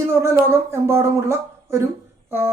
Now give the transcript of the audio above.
എന്ന് പറഞ്ഞാൽ ലോകം എമ്പാടുമുള്ള ഒരു